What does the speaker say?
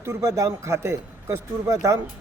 કસ્તુરબા ધામ ખાતે કસ્તુરબા ધામ.